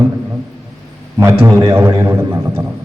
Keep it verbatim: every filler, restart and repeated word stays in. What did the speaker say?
മറ്റുള്ളവരെ ആ വഴിയിലൂടെ നടത്തണം.